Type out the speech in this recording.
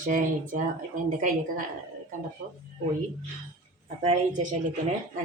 പക്ഷേ ഈച്ച ഇപ്പം എന്റെ കൈയൊക്കെ കണ്ടപ്പോൾ പോയി. അപ്പോൾ ഈച്ച ശല്യത്തിന്.